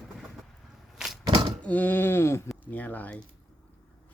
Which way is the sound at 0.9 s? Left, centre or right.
Centre.